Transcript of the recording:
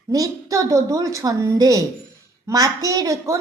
নিত্য দোদুল ছন্দে। মাতে।